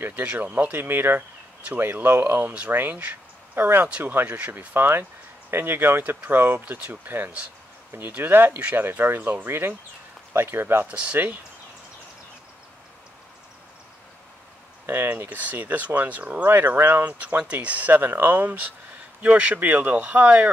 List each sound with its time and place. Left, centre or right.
0.2 s speech: right
10.9 s speech: right
15.2 s speech: right
16.4 s speech: right